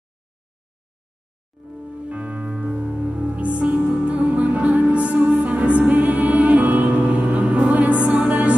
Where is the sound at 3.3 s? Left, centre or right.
Right.